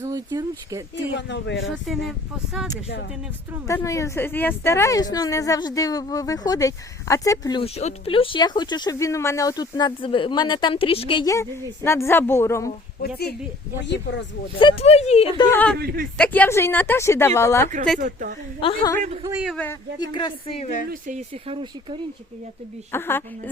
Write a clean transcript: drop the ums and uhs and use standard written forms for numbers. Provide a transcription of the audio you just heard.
Золоті ручки, ти, І воно виросте. що ти не посадиш, що ти не встромиш. Та ну я стараюсь, ну не завжди виходить. А це плющ. От плющ, я хочу, щоб він у мене отут у мене там трішки є Дивися, над забором. Оці мої порозводила. Це твої, да. Так я вже й Наташі давала. Красота. Ага. І примхливе, і Я там ще красиве. піддивлюся, якщо хороші корінчики, я тобі ще.